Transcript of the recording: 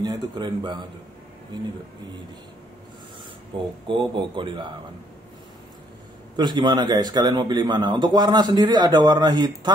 Itu keren banget tuh. Ini tuh, ini Poco dilawan. Terus gimana guys, kalian mau pilih mana? Untuk warna sendiri ada warna hitam.